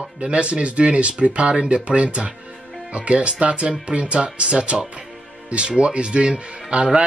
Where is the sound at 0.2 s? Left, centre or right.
Right.